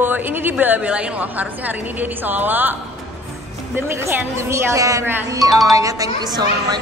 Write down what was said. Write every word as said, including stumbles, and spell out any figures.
Ini dibela-belain loh, harusnya hari ini dia di Solo. Demi Kenzie. Demi Kenzie. Oh my God, thank you so much.